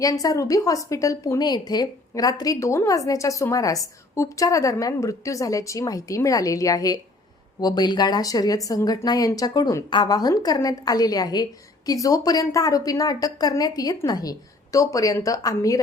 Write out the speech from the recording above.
यांचा ruby hospital Pune येथे रात्री 2 वाजण्याच्या सुमारास उपचारादरम्यान मृत्यू झाल्याची माहिती मिळालेली आहे व बैलगाडा शर्यत संघटना यांच्याकडून आवाहन करण्यात आलेले आहे की जोपर्यंत आरोपींना अटक करण्यात येत नाही, तोपर्यंत आम्ही.